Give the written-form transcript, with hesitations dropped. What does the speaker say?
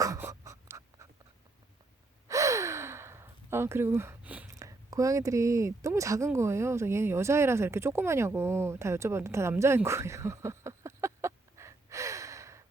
아, 그리고 고양이들이 너무 작은 거예요. 그래서 얘는 여자애라서 이렇게 조그마냐고 다 여쭤봤는데 다 남자인 거예요.